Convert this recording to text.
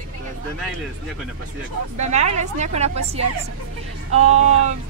Be meilės nieko nepasieksi. Be meilės nieko nepasieksi. O.